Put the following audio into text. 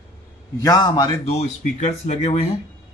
यहाँ हमारे दो स्पीकर्स लगे हुए हैं।